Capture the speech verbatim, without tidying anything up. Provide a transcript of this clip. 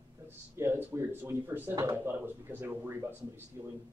That's, yeah, that's weird. So when you first said that, I thought it was because they were worried about somebody stealing.